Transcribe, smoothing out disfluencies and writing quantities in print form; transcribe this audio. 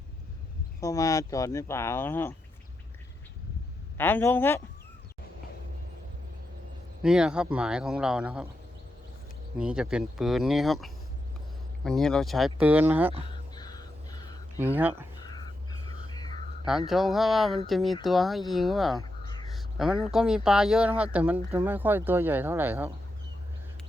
เข้ามาจอดในป่านะครับ ตามชมครับ นี่นะครับหมายของเรานะครับ นี่จะเป็นปืนนี่ครับ วันนี้เราใช้ปืนนะครับ นี่ครับ ตามชมครับว่ามันจะมีตัวให้ยิงหรือเปล่า แต่มันก็มีปลาเยอะนะครับ แต่มันจะไม่ค่อยตัวใหญ่เท่าไหร่ครับ